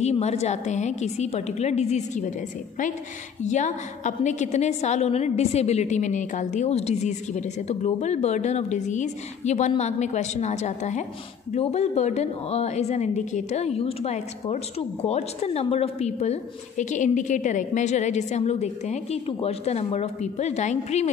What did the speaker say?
ही मर जाते हैं किसी पर्टिकुलर डिजीज़ की वजह से, राइट, या अपने कितने साल उन्होंने डिसेबिलिटी में निकाल दिए उस डिजीज़ की वजह से। तो global burden of disease, ये 1 मार्क में क्वेश्चन आ जाता है। Global burden is an indicator used by experts to gauge the number of people. एक ये इंडिकेटर है, एक मेजर है जिससे हम लोग देखते हैं कि to gauge the number of people dying.